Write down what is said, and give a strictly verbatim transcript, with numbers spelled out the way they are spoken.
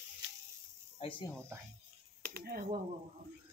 ऐसे होता है। हुआ हुआ हुआ।